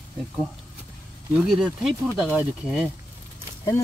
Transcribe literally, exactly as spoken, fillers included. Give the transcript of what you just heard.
됐고, 여기를 테이프로다가 이렇게.